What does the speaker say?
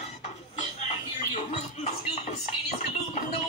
Get back here, you rootin', scootin', skinny, skabootin', no.